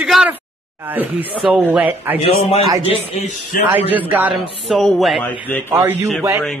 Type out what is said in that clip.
You gotta. God, he's so wet. I just got him so wet. My dick Are you wet?